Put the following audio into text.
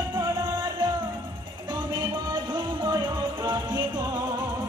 କଳାର ତୁମେ ମଧୁମୟ ପ୍ରତୀକ।